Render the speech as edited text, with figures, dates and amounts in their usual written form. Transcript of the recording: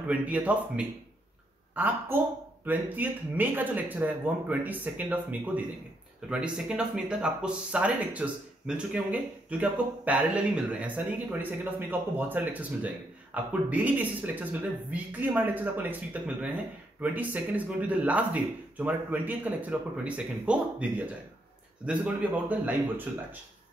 20th of May. आपको 20th मई का जो लेक्चर है वो हम 22nd of May को दे देंगे। तो 22nd of May तक आपको सारे लेक्चर्स मिल चुके होंगे जो कि आपको पैरेलली मिल रहे हैं। ऐसा नहीं कि 22nd of May को आपको बहुत सारे लेक्चर्स मिल जाएंगे, आपको डेली बेसिस पे लेक्चर्स मिल रहे हैं। वीकली हमारे लेक्चर्स आपको नेक्स्ट वीक तक मिल रहे हैं। 22nd is going to the last date, जो हमारा 20th का लेक्चर आपको 22nd को दे दिया जाएगा। This is going to be about the live virtual batch.